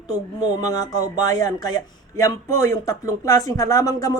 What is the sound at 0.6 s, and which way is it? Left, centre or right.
Speech, centre.